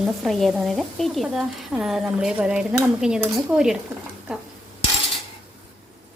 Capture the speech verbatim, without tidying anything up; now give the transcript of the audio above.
ഒന്ന് ഫ്രൈ ചെയ്തവരെ വെയിറ്റ് ചെയ്താൽ നമ്മൾ പരുവായിരുന്നു. നമുക്ക് ഇനി ഇതൊന്ന് കോരിയെടുക്കാം.